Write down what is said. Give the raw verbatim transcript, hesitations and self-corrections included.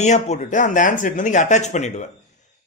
தனியாக போட்டுட்டு அந்த ஆன்சர் வந்து இங்கே அட்டாச் பண்ணிடுவேன்.